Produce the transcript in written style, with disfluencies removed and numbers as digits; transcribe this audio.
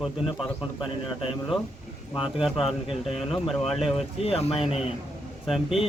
పొద్దున్నే 11-12 ఆ టైంలో మా అత్తగారు ప్రార్థనకి వెళ్ళే టైంలో మరి వాళ్ళే వచ్చి అమ్మాయిని చంపి.